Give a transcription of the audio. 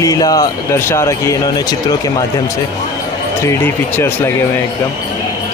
लीला दर्शा रखी है इन्होंने चित्रों के माध्यम से। 3D pictures लगे हुए हैं एकदम।